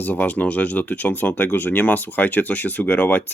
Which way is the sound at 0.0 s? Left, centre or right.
Left.